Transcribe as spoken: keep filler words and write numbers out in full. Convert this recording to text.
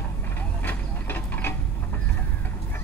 (no speech)